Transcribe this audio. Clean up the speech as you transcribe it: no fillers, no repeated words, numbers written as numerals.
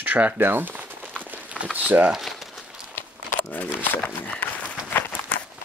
To track down. It's, give me a second here.